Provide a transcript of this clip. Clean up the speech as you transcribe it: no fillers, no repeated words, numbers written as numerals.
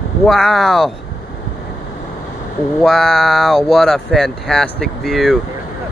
Wow. Wow, what a fantastic view.